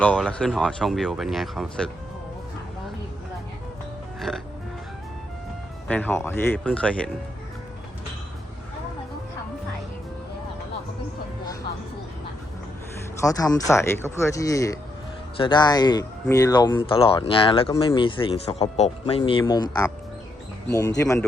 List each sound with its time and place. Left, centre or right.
0.0 s speech: centre
4.3 s music: centre
5.9 s speech: centre
13.2 s speech: centre